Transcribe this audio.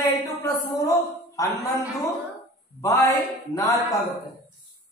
8 plus 3 11 by 4 ಆಗುತ್ತೆ.